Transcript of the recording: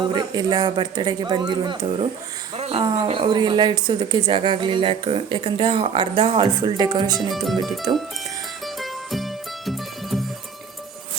ಅವರು ಎಲ್ಲ ಬರ್ತಡೇಗೆ ಬಂದಿರುವಂಥವ್ರು. ಅವರಿಗೆಲ್ಲ ಇಡ್ಸೋದಕ್ಕೆ ಜಾಗ ಆಗಲಿಲ್ಲ, ಯಾಕಂದರೆ ಅರ್ಧ ಹಾಲ್ ಫುಲ್ ಡೆಕೋರೇಷನ್ ತುಂಬಿಟ್ಟಿತ್ತು.